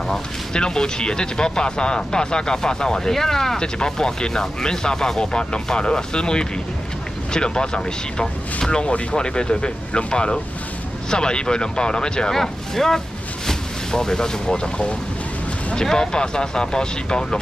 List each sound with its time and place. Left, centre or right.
0.5 s speech: centre